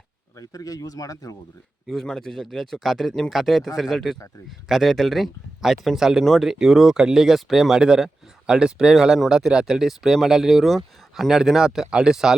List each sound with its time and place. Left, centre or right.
0.3 s speech: left
1.9 s speech: centre